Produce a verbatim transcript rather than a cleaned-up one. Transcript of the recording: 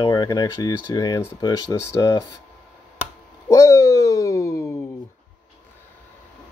Where I can actually use two hands to push this stuff. Whoa!